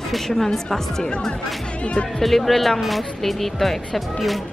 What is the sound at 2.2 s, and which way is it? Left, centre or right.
Speech, centre.